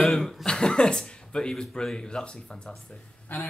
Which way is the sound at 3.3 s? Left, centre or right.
Left.